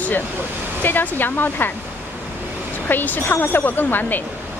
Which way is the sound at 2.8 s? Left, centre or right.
Left.